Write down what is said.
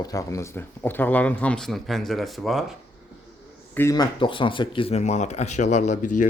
Otağımızdır. Otaqların hamısının pəncərəsi var. Qiymət 98 min manat əşyalarla bir yerdə.